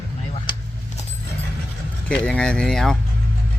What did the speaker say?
ไหนวะ เกะยังไงทีนี้เอา